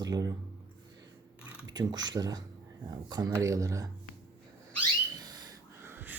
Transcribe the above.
Hazırlarım. Bütün kuşlara, yani kanaryalara.